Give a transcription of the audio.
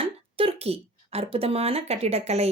துருக்கி. அற்புதமான கட்டிடக்கலை.